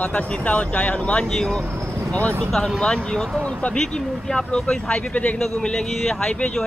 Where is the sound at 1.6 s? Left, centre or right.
Right.